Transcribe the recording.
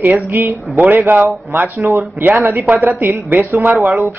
येसगी, बोळेगाव, माचनूर या नदीपात्रातील बेसुमार वाळू.